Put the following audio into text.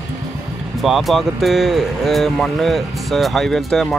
അപ്പോൾ ആ ഭാഗത്ത് മണ്ണ് ഹൈവേലത്തെ.